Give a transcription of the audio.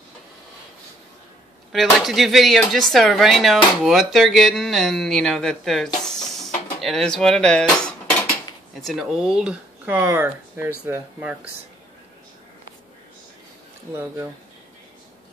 But I like to do video just so everybody knows what they're getting and, you know, that it is what it is. It's an old car. There's the Marks logo.